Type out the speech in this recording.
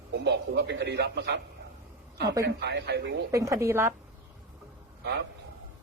ผมบอกคุณว่าเป็นคดีลับนะครับ ห้ามแพร่งพรายให้ใครรู้ เป็นคดีลับ ครับ